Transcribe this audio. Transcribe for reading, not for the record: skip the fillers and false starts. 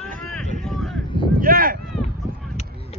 Yeah.